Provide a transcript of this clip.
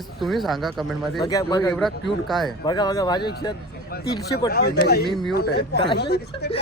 तुम्ही सांगा कमेंटमध्ये. बघा, बघा. एवढा क्यूट काय आहे? बघा बघा, माझ्यापेक्षा 300 पट. मी म्यूट आहे.